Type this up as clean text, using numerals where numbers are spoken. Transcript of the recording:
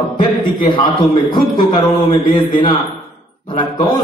व्यक्ति के हाथों में खुद को करोड़ों में बेच देना, भला कौन।